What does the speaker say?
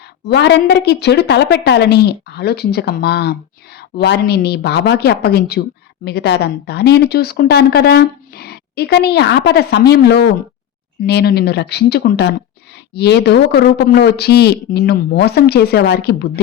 వారందరికీ చెడు తలపెట్టాలని ఆలోచించకమ్మా. వారిని నీ బాబాకి అప్పగించు. మిగతాదంతా నేను చూసుకుంటాను కదా. ఇక నీ ఆపద సమయంలో నేను నిన్ను రక్షించుకుంటాను. ఏదో ఒక రూపంలో వచ్చి నిన్ను మోసం చేసేవారికి బుద్ధి.